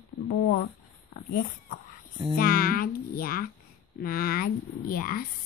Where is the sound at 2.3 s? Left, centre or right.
Left.